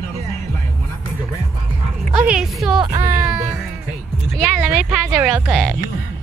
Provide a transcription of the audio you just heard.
Okay, so, yeah, let me pause it real quick.